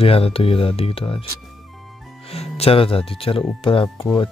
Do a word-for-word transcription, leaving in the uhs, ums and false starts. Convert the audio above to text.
हालत हुई है दादी की तो आज। चलो दादी चलो ऊपर आपको।